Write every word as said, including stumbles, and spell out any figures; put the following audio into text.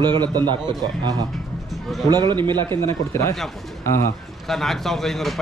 ಹುಳುಗಳು ತಂದು ಹಾಕ್ಬೇಕು. ಹಾಂ ಹಾಂ ಹುಳುಗಳು ನಿಮ್ಮ ಇಲಾಖೆಯಿಂದನೇ ಕೊಡ್ತೀರಾ? ನಾವು ಕೊಡ್ತೀವಿ. ಹಾಂ ಹಾಂ ಸರ್, ನಾಲ್ಕು ಸಾವಿರದ ಐನೂರು ರೂಪಾಯಿ.